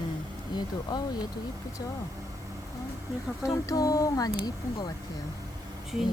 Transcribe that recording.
얘도 이쁘죠? 통통하니 이쁜 것 같아요. 주인.